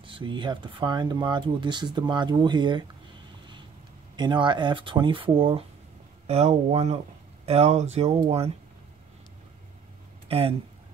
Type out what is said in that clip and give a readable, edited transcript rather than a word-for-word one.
So you have to find the module. This is the module here, NRF24 L1 L01, and